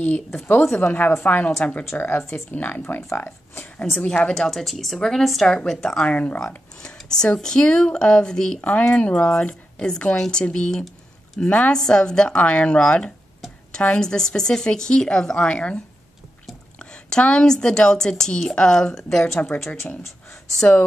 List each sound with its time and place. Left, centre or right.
0.0 s speech: left
2.0 s speech: left
4.0 s speech: centre
4.4 s speech: centre
6.0 s speech: left
6.4 s speech: centre
8.5 s speech: left
11.4 s speech: left
11.7 s a woman's voice: centre